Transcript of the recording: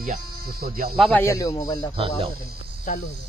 उसको दिया। बाबा, ये लो मोबाइल। हाँ, लो। चालू हो गया।